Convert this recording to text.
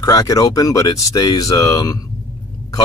Crack it open, but it stays covered.